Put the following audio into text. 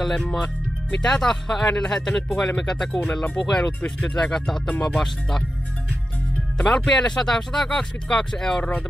Mitä tahansa ääni lähettänyt puhelimen kautta kuunnellaan. Puhelut pystyy tätä kautta ottamaan vastaan. Tämä on pienelle 100, 122 euroa.